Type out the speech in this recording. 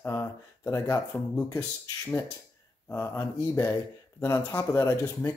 that I got from Lucas Schmidt on eBay. But then on top of that, I just mixed